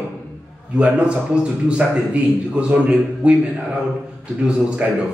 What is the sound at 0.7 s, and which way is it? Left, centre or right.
A man's voice, centre.